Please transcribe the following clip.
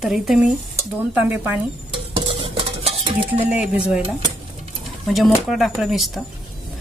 तर इथं मी 2 तांबे पाणी घेतलेलं आहे भिजवायला, म्हणजे मोकळं डाकळं भिजतं.